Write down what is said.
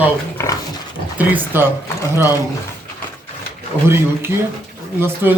300 грам горілки. Настояної.